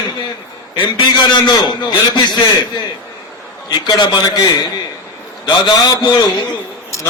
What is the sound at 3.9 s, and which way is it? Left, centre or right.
Speech, left.